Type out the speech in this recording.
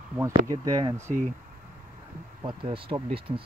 once we get there and see what the stop distance